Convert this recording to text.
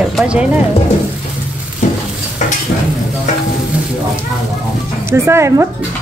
Bao giấy nữa. Rồi sao em mất?